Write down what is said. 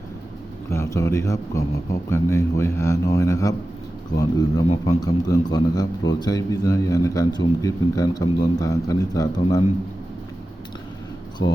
กราบสวัสดีครับก็มาพบกันในหวยฮานอยนะครับ ก่อนอื่นเรามาฟังคำเตือนก่อนนะครับ โปรดใช้วิจารณญาณในการชมคลิปเป็นการคำนวณทางคณิตศาสตร์เท่านั้น ขอ